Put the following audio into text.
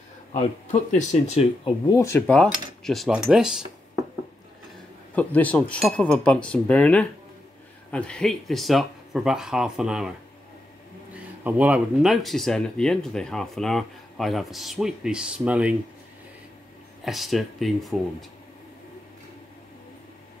I would put this into a water bath, just like this. Put this on top of a Bunsen burner and heat this up for about half an hour. And what I would notice then at the end of the half an hour, I'd have a sweetly smelling ester being formed.